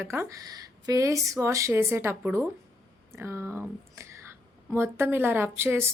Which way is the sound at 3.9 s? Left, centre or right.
Right.